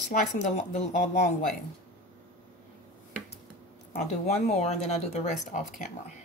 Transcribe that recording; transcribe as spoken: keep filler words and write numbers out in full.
Slice them the, the long way. I'll do one more and then I'll do the rest off camera.